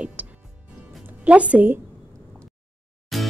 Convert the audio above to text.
Let's see.